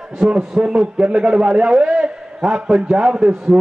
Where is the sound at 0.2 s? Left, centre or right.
Centre.